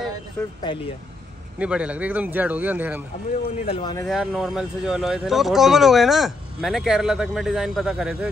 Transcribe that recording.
Swift पहली है। नहीं बढ़िया लग रही, एकदम जेड हो गई अंधेरे में। अब मुझे वो नहीं डलवाने थे यार, नॉर्मल से जो अलॉय थे ना, बहुत कॉमन हो गए ना। मैंने केरला तक में डिजाइन पता करे थे।